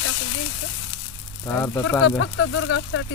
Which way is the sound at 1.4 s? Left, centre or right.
Centre.